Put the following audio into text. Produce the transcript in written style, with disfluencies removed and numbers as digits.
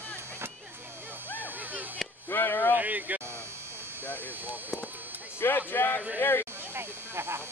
Good, Earl. There you go. That is Walter. Good, Jack. There you go.